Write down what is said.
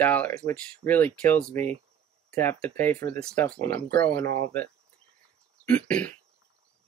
which really kills me to have to pay for this stuff when I'm growing all of it.